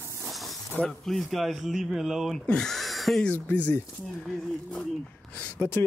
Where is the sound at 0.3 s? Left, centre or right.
Centre.